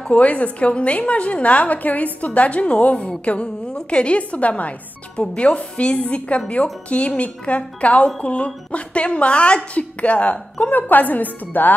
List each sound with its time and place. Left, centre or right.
0.0 s a woman's voice: left